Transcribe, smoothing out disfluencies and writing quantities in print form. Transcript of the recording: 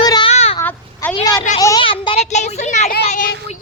అందరు ఎట్లా ఇస్తున్నాడు.